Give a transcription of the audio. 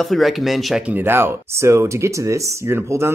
Definitely recommend checking it out. So to get to this, you're gonna pull down